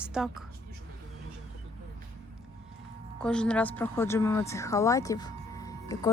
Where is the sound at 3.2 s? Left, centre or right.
Centre.